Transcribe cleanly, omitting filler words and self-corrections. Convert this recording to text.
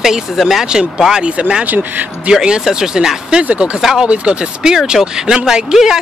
Faces, imagine bodies, imagine your ancestors in that physical, because I always go to spiritual and I'm like, yeah, I